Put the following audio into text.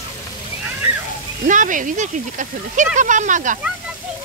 ና በይው፣ ይዘሽ ሂጂ ቀስ ብለሽ ሂድ ከማማ ጋር።